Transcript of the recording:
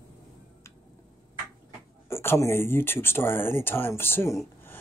Becoming a YouTube star at any time soon.